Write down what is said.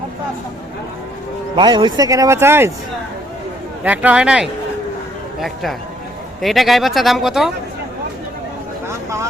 ভাই হইছে কেনা বাচ্চা আজ? একটা হয় নাই? একটা। তো এটা গাই বাচ্চা দাম কত?